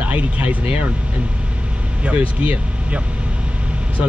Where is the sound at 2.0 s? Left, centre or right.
Right.